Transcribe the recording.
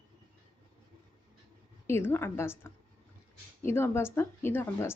இதுவும் அப்பாஸ் தான், இதுவும் அப்பாஸ் தான், இதுவும் அப்பாஸ்.